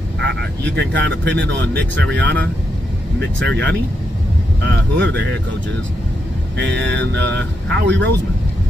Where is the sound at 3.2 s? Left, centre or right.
Right.